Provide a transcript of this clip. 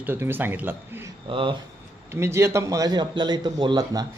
तुम्ही सांगितलात. तुम्ही जे आता मगाशी आपल्याला इथं बोललात ना.